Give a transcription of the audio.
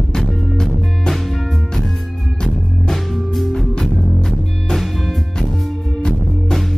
(no speech)